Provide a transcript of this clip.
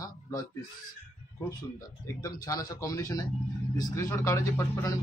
Blouse piece खूप सुंदर, एकदम छान असं कॉम्बिनेशन आहे. स्क्रीनशॉट काढायचे पटपट आणि.